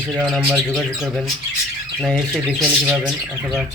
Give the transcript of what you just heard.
দেওয়া নাম্বার যোগাযোগ করবেন, না এসে দেখে নিতে পারবেন অথবা।